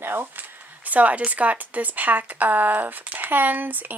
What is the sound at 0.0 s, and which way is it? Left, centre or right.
Speech, right.